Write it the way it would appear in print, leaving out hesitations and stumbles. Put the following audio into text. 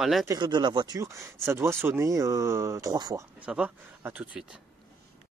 À l'intérieur de la voiture, ça doit sonner 3 fois. Ça va? À tout de suite.